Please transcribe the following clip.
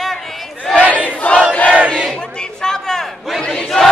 Stand in solidarity with each other. With each other.